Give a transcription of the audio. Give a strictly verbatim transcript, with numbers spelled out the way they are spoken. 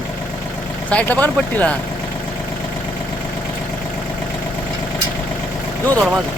साईडला बघा ना पट्टीला. घेऊ थोडा माझं.